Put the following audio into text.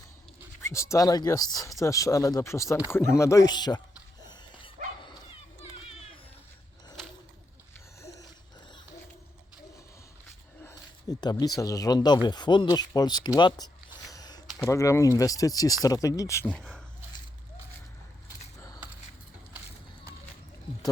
Przystanek jest też, ale do przystanku nie ma dojścia. I tablica, że Rządowy Fundusz Polski Ład, Program Inwestycji Strategicznych. To